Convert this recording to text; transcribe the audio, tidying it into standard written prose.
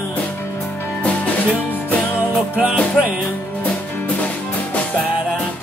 Things don't look like rain. But I